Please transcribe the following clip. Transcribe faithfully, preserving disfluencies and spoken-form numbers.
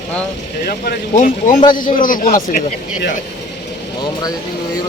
ओम ओमराजेच्या विरोधात कोण असेल इथं? ओमराजे.